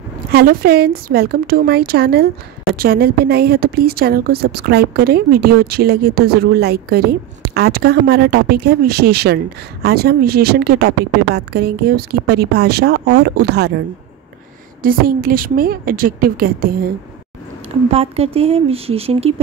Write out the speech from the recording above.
Hello friends, welcome to my channel. Channel पे नए हैं तो प्लीज़ चैनल को सब्सक्राइब करें, वीडियो अच्छी लगे तो ज़रूर लाइक करें। आज का हमारा टॉपिक है विशेषण। आज हम विशेषण के टॉपिक पे बात करेंगे, उसकी परिभाषा और उदाहरण, जिसे इंग्लिश में एडजेक्टिव कहते हैं। अब बात करते हैं विशेषण की।